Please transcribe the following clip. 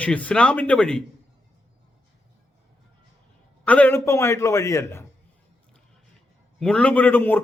പക്ഷെ ഇസ്ലാമിന്റെ വഴി അത് എളുപ്പമായിട്ടുള്ള വഴിയല്ല. മുള്ളുമുരട്.